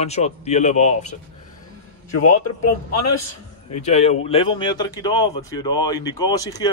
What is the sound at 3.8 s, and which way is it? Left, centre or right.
Speech, centre.